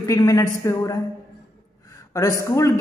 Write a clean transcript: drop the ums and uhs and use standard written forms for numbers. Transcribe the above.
15 minutes पे हो रहा है। और स्कूल।